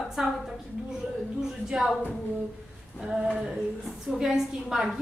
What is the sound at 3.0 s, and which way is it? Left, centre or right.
A woman's voice, centre.